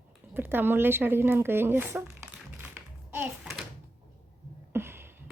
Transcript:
ఇప్పుడు తమ్ముళ్ళు లేచి అడిగినానుకో ఏం చేస్తావు? వేస్తా.